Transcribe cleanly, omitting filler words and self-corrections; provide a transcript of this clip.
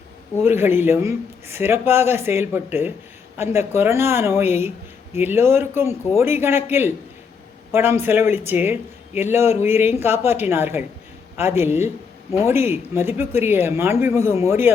ஊர்களிலும் சிறப்பாக செயல்பட்டு அந்த கொரோனா நோயை எல்லோருக்கும் கோடிக்கணக்கில் பணம் செலவழித்து எல்லோர் உயிரையும் காப்பாற்றினார்கள். அதில் மோடி, மதிப்புக்குரிய மாண்புமிகு மோடி.